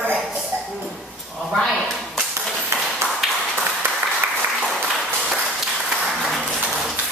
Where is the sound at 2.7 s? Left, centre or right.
Right.